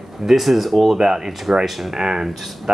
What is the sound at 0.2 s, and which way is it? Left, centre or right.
Speech, centre.